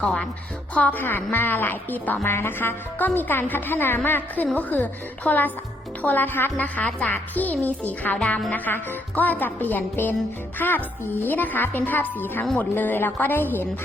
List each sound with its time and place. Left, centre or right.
0.0 s speech: centre
0.7 s a woman's voice: left
2.2 s a woman's voice: left
4.5 s a woman's voice: left